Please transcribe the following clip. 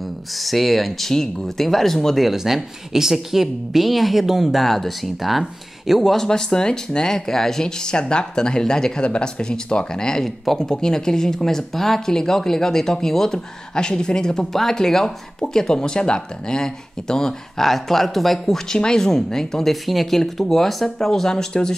C antigo, tem vários modelos, né? Esse aqui é bem arredondado assim, tá? Eu gosto bastante, né? A gente se adapta na realidade a cada braço que a gente toca, né? A gente toca um pouquinho naquele, a gente começa, pá, que legal, que legal, daí toca em outro, acha diferente, daqui a pouco, pá, que legal, porque a tua mão se adapta, né? Então, claro que tu vai curtir mais um, né? Então define aquele que tu gosta para usar nos teus